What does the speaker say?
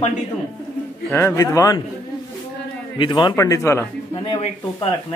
पंडित हूँ। हैं, विद्वान, विद्वान पंडित वाला। मैंने अब एक तोता रखना।